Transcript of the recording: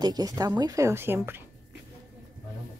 Que está muy feo siempre.